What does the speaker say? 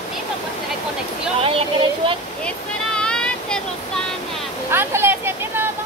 Mismo, pues hay conexión. Ay, la que le Eso era antes, Rosana. Antes le decía, Mirna, vamos.